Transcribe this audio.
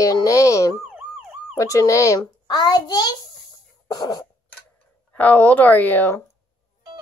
Your name? What's your name? August. How old are you?